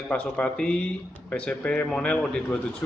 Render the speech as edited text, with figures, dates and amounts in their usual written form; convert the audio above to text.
Pasopati PCP Monel OD27.